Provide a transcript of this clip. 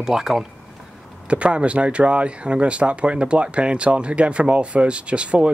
Black on. The primer's now dry and I'm going to start putting the black paint on, again from Allfirst, just 4